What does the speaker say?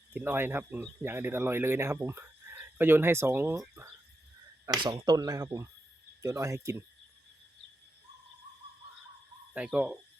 กินอ้อยนะครับอย่างเด็ดอร่อยเลยนะครับ ผม ก็โยนให้สองต้นนะครับ ผม โยนอ้อยให้กิน แต่ก็